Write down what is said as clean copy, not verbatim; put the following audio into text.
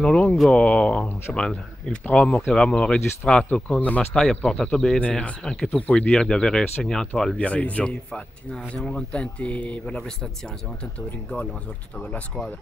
Longo, insomma, il promo che avevamo registrato con Mastai ha portato bene, sì. Anche tu puoi dire di avere segnato al Viareggio. Sì, infatti, no, siamo contenti per la prestazione, siamo contenti per il gol, ma soprattutto per la squadra.